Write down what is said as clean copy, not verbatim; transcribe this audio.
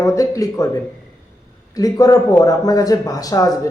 মধ্যে ক্লিক করবেন। ক্লিক করার পর আপনার কাছে ভাষা আসবে।